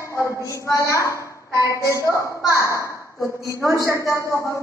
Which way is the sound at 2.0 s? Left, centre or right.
Left.